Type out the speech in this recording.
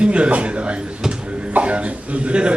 Bizim yörede de aynısını söylüyor yani. Bizde de.